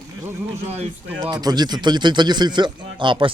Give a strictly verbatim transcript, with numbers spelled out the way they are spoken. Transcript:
Розгружають товар. Тоді, тоді, тоді, тоді це. А,.